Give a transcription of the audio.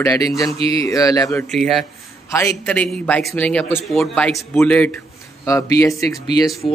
Dead engine की laboratory है। हर एक तरह की बाइक्स मिलेंगी आपको, sport bikes, bullet, BS6, BS4।